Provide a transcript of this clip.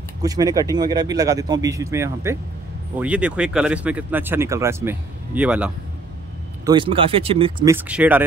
कुछ मैंने कटिंग वगैरह भी लगा देता हूँ बीच बीच में यहाँ पे। और ये देखो एक कलर इसमें कितना अच्छा निकल रहा है इसमें, ये वाला। तो इसमें काफ़ी अच्छे मिक्स शेड आ रहे हैं।